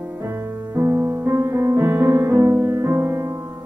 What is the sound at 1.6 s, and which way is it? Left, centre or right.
Music, right.